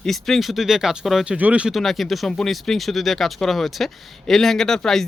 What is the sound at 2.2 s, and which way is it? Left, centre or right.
Speech, centre.